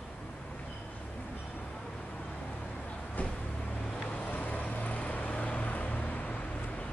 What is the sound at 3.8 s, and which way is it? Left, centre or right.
Vehicle, left.